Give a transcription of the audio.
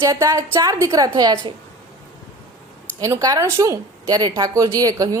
જતા ચાર દીકરા થયા છે, એનું કારણ શું? ત્યારે ઠાકોરજીએ કહ્યું.